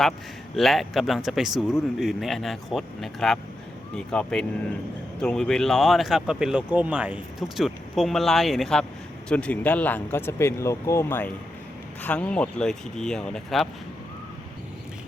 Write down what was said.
ครับ และกำลังจะไปสู่รุ่นอื่น ๆ ในอนาคตนะครับ นี่ก็เป็นตรงบริเวณล้อนะครับ ก็เป็นโลโก้ใหม่ทุกจุดพวงมาลัยนะครับ จนถึงด้านหลังก็จะเป็นโลโก้ใหม่ ทั้งหมดเลยทีเดียวนะครับ